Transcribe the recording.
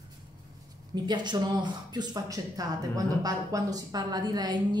Mi piacciono più sfaccettate, quando si parla di legni.